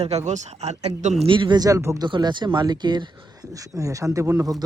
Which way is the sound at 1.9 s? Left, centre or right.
Right.